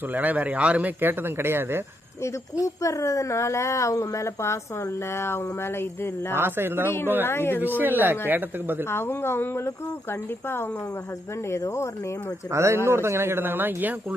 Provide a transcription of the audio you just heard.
சொல்ல, ஏன்னா வேற யாருமே கேட்டதும் கிடையாது. இது கூப்பிடுறதுனால அவங்க மேல பாசம் இல்ல, அவங்க மேல இது இல்ல, பாசம் இருந்தாலும் கூப்பிடுவாங்க. இது விஷயம் இல்ல, கேட்டதுக்கு பதில். அவங்க அவங்களுக்கும் கண்டிப்பா அவங்க அவங்க ஹஸ்பண்ட் ஏதோ ஒரு நேம் வச்சிருக்காங்க. அதான் இன்னொருத்தவங்க என்ன கேட்டாங்கன்னா, ஏன்?